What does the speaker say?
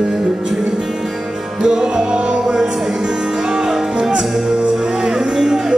In a dream, you'll always be until you.